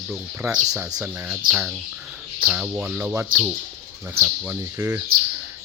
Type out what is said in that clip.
รุงพระศาสนาทาง ถาวรวัตถุนะครับ วันนี้คือ